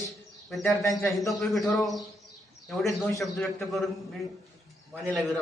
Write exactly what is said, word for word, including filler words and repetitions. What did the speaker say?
विद्यार्थ्यांच्या हितोपयोगी ठरो, एवढेच दोन शब्द व्यक्त करून मी वाणीला विराम.